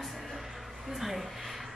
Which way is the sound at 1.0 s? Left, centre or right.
Centre.